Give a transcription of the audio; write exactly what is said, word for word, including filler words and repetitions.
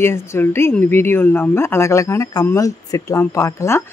S jewellery. இந்த வீடியோவில் நாம் அழகழகான கம்மல் செட்லாம் பார்க்கலாம்.